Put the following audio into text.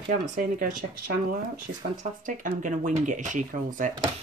If you haven't seen her, go check her channel out. She's fantastic. And I'm going to wing it, as she calls it.